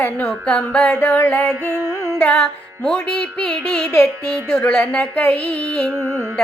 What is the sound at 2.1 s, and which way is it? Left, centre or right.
Music, left.